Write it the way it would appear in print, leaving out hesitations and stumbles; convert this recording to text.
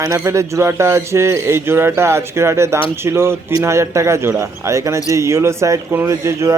পাইনাপেলের জোড়াটা আছে, এই জোড়াটা আজকের হাটে দাম ছিল 3000 টাকা জোড়া। আর এখানে যে ইয়েলো সাইড কোনুরের যে জোড়া।